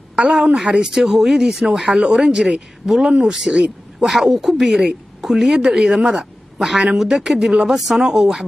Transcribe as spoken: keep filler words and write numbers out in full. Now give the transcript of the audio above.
Allaha u naxariistay, hooyadiisna waxaa la odhan jiray Bullo Nuur Siciid. Waxa uu ku biiray kulliyadda ciidamada, waxaana muddo kadib laba sano oo wax.